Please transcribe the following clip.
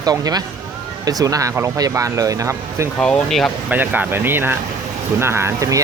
ตรงใช่ไหม เป็นศูนย์อาหารของโรงพยาบาลเลยนะครับ ซึ่งเขานี่ครับบรรยากาศแบบนี้นะฮะศูนย์อาหารจะมี